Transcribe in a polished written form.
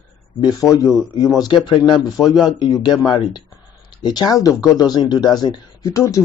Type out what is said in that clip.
before you must get pregnant before you get married. A child of God doesn't do that. You don't.